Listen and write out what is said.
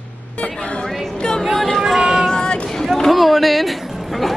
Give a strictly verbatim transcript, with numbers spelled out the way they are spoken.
Good morning. Good morning, vlog. Good morning.